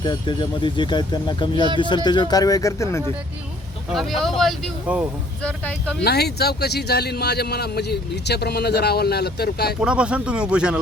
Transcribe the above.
त्याच्यामध्ये जे काय त्यांना कमी जास्त दिसेल त्याच्यावर कारवाई करतील ना ते. आठवड्यात येऊ आम्ही, अहवाल देऊ. हो हो जर काही कमी नाही, चौकशी झाली आणि माझ्या मना म्हणजे इच्छेप्रमाणे जर अहवाल नाही आला तर काय? पुन्हा बसा ना तुम्ही उपोषणाला.